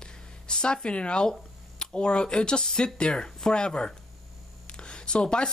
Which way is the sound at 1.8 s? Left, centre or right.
Centre.